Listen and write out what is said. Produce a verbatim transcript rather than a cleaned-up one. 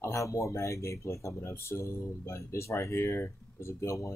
I'm gonna have more Madden gameplay coming up soon, but this right here is a good one.